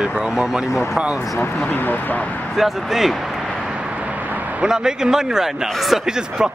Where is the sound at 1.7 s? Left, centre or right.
Left.